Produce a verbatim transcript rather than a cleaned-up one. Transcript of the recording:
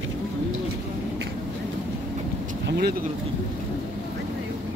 아무래도 그렇죠.